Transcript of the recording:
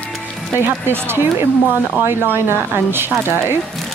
They have this 2-in-1 eyeliner and shadow.